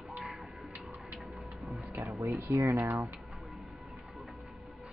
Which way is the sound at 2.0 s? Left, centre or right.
Right.